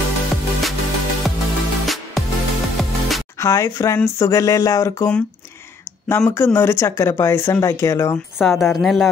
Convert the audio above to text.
Hi friends, സുഖല്ലേ എല്ലാവർക്കും? നമുക്കിന്നൊരു ചക്കര പായസം ഉണ്ടാക്കിയാലോ? സാധാരണ.